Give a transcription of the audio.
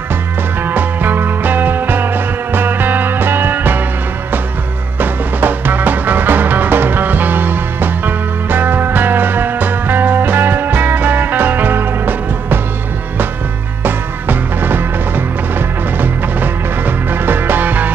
(no speech)